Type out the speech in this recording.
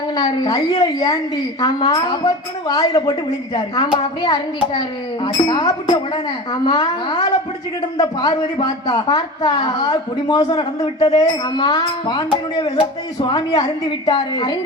கையில ஏந்தி ஆமா. டபக்குன்னு வாயில போட்டு விழுங்கிட்டாரு. ஆமா, அப்படியே அருந்திட்டாரு. சாப்பிட்ட உடனே ஆமா. வாழை பிடிச்சுக்கிட்டு இருந்த பார்வதி பார்த்தா, பார்த்தா குடிமோசம் நடந்து விட்டதே. ஆமா. பாம்பினுடைய விஷத்தை சுவாமி அருந்தி விட்டாரு.